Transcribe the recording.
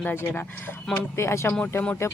अंदाजे ना. मग ते अशा मोठ्या मोठ्या.